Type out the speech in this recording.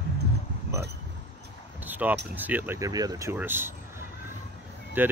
But I had to stop and see it like every other tourist. Dead